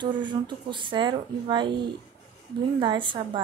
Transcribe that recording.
Junto com o cero e vai blindar essa base.